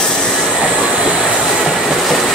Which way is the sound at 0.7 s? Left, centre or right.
Right.